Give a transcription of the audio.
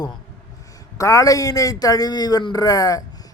காளையினை தழுவி வென்ற.